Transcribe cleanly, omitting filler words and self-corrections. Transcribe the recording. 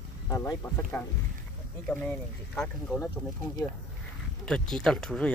Lấy bỏ tất cả. Ib co me ntxim qab kawg nkaus na tsoom me phooj ywg. Cov ci tag nrho.